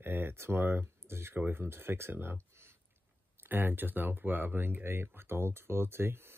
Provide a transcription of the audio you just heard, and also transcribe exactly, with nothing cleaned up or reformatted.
Uh, tomorrow. I just got away from to fix it now. And just now we're having a McDonald's for tea.